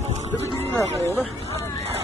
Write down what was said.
Det betyder 100 kroner.